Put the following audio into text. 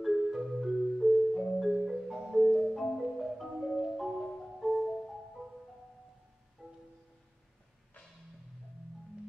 (no speech)